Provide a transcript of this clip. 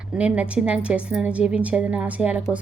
నేను నచ్చిందని చేస్తున్నాను, జీవించేది నా ఆశయాల కోసం.